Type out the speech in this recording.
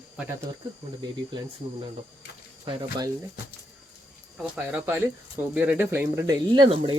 പറ്റാത്തവർക്ക് നമ്മുടെ baby plants ഉണ്ടോ ഫയറോപ്പാലിന്റെ. അപ്പോൾ ഫയറോപ്പാൽ, Ruby red, flame red എല്ലാം നമ്മുടെ.